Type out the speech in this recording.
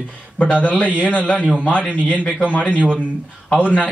But ಅದೆಲ್ಲ ಏನಲ್ಲ, ನೀವು ಮಾಡಿ, ನೀವು ಏನ್ ಬೇಕೋ ಮಾಡಿ, ನೀವು ಅವ್ರನ್ನ.